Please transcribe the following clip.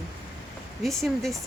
80.